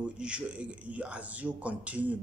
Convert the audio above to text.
As you continue.